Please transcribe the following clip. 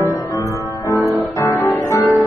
(no speech)